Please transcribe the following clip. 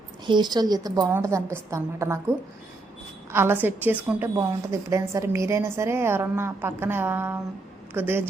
Hair style చేస్తే బాగుంటుంది అనిపిస్తుంది అనమాట నాకు. అలా సెట్ చేసుకుంటే బాగుంటుంది. ఎప్పుడైనా సరే మీరైనా సరే ఎవరన్నా పక్కన కొద్దిగా.